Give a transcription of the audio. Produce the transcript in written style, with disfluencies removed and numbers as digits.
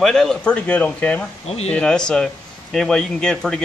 Well, they look pretty good on camera. Oh yeah. You know, so anyway, you can get a pretty good.